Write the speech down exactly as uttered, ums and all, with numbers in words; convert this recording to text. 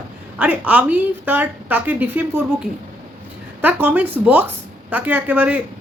আরে আমি তার তাকে ডিফেম করব কি? তার কমেন্টস বক্স তাকে একেবারে।